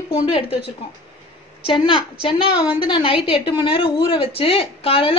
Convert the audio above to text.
பூண்டு எடுத்து வச்சுருக்கோம். சென்னாவை வந்து நான் நைட்டு 8 மணி நேரம் ஊற வச்சு காலையில்.